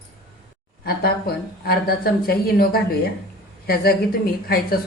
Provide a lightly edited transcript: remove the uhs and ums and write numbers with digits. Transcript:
आता आपण अर्धा चमचा इनो घालूया. ह्या जागी तुम्ही खायचा.